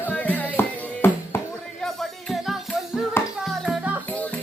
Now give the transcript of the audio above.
கூறியபடியே நான் கொல்லுவேன் பாரடா.